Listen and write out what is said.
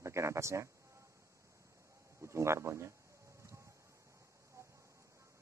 Bagian atasnya, ujung karbonnya.